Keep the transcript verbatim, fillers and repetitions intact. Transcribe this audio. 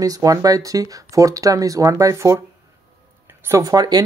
Is one by three, fourth term is one by four. So for any